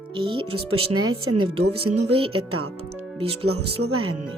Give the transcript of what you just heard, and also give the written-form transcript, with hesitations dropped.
І розпочнеться невдовзі новий етап, більш благословенний.